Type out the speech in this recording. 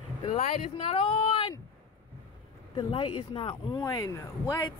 The light is not on. The light is not on. What?